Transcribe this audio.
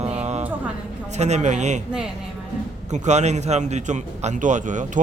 네, 훔쳐가는 경우가 많아요. 세네 명이? 네, 맞아요. 그럼 그 안에 있는 사람들이 좀 안 도와줘요?